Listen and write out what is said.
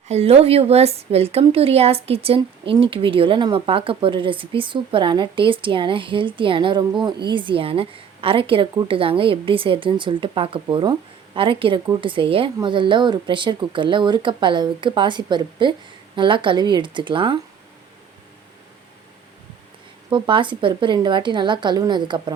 Hello viewers, welcome to Riya's Kitchen. இன்றைக்கி வீடியோவில் நம்ம பார்க்க போகிற ரெசிபி சூப்பரான, டேஸ்டியான, ஹெல்த்தியான, ரொம்பவும் ஈஸியான அரைக்கீரை கூட்டு தாங்க. எப்படி செய்கிறதுன்னு சொல்லிட்டு பார்க்க போகிறோம். அரைக்கீரை கூட்டு செய்ய முதல்ல ஒரு ப்ரெஷர் குக்கரில் ஒரு கப் அளவுக்கு பாசிப்பருப்பு நல்லா கழுவி எடுத்துக்கலாம். இப்போது பாசிப்பருப்பு 2 வாட்டி நல்லா கழுவுனதுக்கப்புறம்.